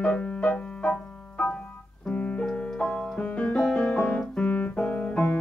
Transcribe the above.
(no speech)